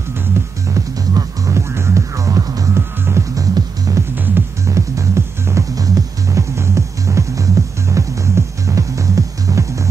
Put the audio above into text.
(no speech)